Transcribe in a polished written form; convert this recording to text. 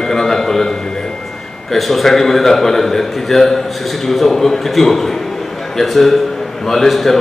एकमेकांना दाखवायला दिलेले आहेत, काही सोसायटीमध्ये दाखवायला दिले आहेत की ज्या CCTVचा उपयोग किती होतो याचं नॉलेज त्या.